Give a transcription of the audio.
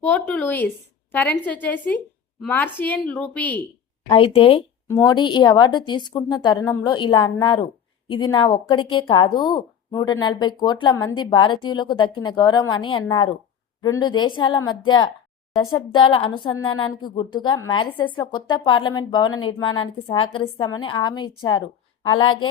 Port Louis. Currency వచ్చేసి మారిషియన్ rupee. అయితే మోడీ ఈ అవార్డు తీసుకుంటున్న తరుణంలో ఇలా అన్నారు: ఇది నా ఒక్కడికే కాదు, 140 కోట్ల మంది భారతీయులకు దక్కిన గౌరవం అని అన్నారు. రెండు దేశాల మధ్య దశాబ్దాల అనుసంధానానికి గుర్తుగా మారిషస్లో కొత్త పార్లమెంట్ భవన నిర్మాణానికి సహకరిస్తామని హామీ ఇచ్చారు. అలాగే.